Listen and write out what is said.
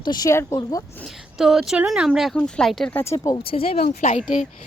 Share করব। তো চলুন আমরা এখন ফ্লাইটের কাছে পৌঁছে যাই এবং ফ্লাইটে।